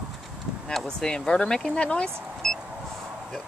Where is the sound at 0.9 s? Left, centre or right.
Centre.